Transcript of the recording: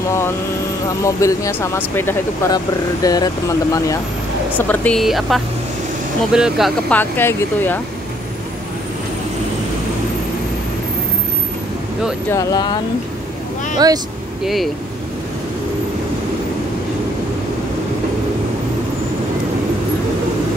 Mobilnya sama sepeda itu para berderet teman-teman ya. Seperti apa? Mobil gak kepake gitu ya. Yuk jalan. Wes, ye.